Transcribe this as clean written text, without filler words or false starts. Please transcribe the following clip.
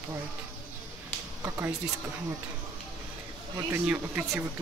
Какая здесь вот. Вот они, вот эти вот.